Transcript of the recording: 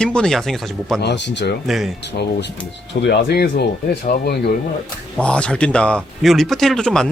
흰부는 야생에서 아직 못 봤네요. 아, 진짜요? 네네. 잡아보고 싶은데. 저도 야생에서 얘 잡아보는 게 얼마나. 와, 잘 뛴다. 이거 leaf tail도 좀 많네.